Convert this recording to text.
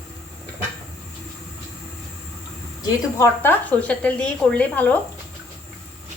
যেহেতু ভর্তা সরিষার তেল দিয়ে করলে ভালো।